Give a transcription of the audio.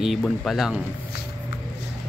Ibon pa lang.